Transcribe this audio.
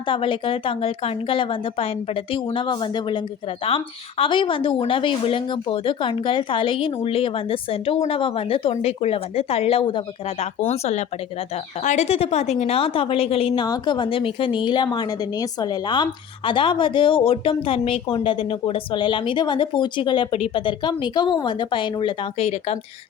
தவளைகள் தங்கள் கண்களை வந்து பயன்படுத்தி உணவை வந்து விழுங்குகிறதாம். அவை வந்து உணவை விழுங்கும் போது கண்கள் தலையின் உள்ளே வந்து சென்று உணவை வந்து தொண்டைக்குள்ளே வந்து தள்ள உதவுகிறதாகவும் சொல்லப்படுகிறது. அடுத்தது பார்த்தீங்கன்னா தவளைகளின் நாக்கு வந்து மிக நீளமானதுன்னே சொல்லலாம். அதாவது ஒட்டும் தன்மை கொண்டதுன்னு கூட சொல்லலாம். இது வந்து பூச்சிகளை பிடிப்பதற்கு மிகவும் வந்து பயனுள்ளதாக இருக்கும்.